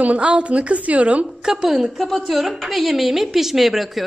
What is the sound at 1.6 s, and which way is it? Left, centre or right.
A woman's voice, centre.